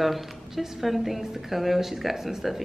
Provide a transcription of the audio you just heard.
So just fun things to color. She's got some stuff.